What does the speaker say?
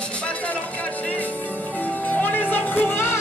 Battle engagé. On les encourage.